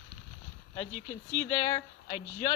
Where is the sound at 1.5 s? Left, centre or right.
Centre.